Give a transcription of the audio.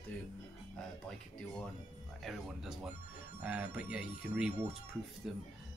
Do, biker do one, everyone does one. But yeah, you can re-waterproof them.